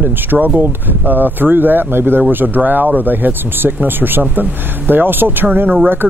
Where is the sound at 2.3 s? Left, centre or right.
Right.